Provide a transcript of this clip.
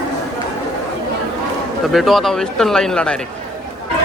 तर भेटू आता वेस्टर्न लाईनला डायरेक्ट.